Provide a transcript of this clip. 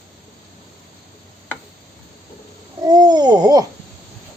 Ого!